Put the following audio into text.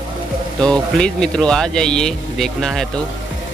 तो प्लीज़ मित्रों आ जाइए, देखना है तो।